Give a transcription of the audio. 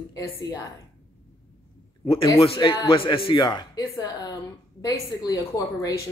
SCI. And what's SCI? It's a basically a corporation.